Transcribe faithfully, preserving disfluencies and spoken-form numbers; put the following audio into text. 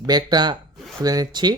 ব্যাগটা খুলে নিচ্ছি।